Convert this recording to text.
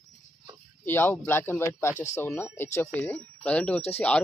ఈ ఆవు black and white ప్యాచెస్తో ఉన్న హెచ్ఎఫ్. ఇది ప్రజెంట్ వచ్చేసి 6.